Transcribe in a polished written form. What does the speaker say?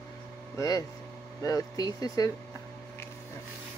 With both thesis and.